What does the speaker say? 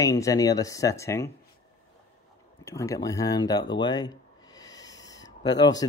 Change any other setting. Try and get my hand out of the way. But obviously